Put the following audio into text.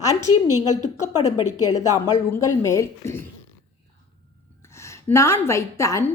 அன்றியும் நீங்கள் துக்கப்படும்படிக்கு எழுதாமல் உங்கள் மேல் நான் வைத்த.